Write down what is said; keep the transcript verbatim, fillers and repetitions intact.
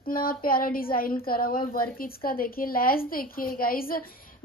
इतना प्यारा डिजाइन करा हुआ है, वर्क इसका देखिए, लेस देखिए गाइज।